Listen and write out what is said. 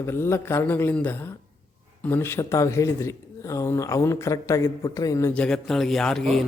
ಇವೆಲ್ಲ ಕಾರಣಗಳಿಂದ ಮನುಷ್ಯ, ತಾವು ಹೇಳಿದ್ರಿ, ಅವನು ಕರೆಕ್ಟಾಗಿದ್ಬಿಟ್ರೆ ಇನ್ನು ಜಗತ್ತಿನೊಳಗೆ ಯಾರಿಗೆ.